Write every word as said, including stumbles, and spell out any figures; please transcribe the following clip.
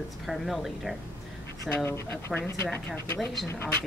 Per milliliter. So according to that calculation, I'll get